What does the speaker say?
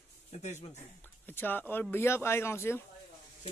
नितेश बंसल। अच्छा, और भैया आप आए कहाँ से?